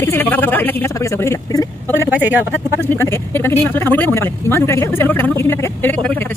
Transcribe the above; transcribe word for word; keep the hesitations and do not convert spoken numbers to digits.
দেখিছে।